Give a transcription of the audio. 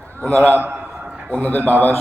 ওনারা ওনাদের বাবা।